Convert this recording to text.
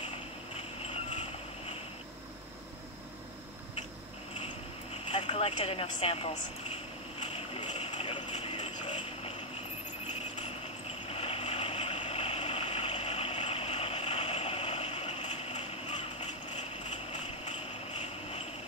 I've collected enough samples. Good. Get them to me ASAP.